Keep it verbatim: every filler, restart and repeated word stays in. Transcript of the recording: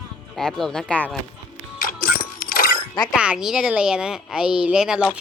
แป๊บหลบหน้ากากก่อน หน้ากากนี้น่าจะเลนะ ไอเลนนรก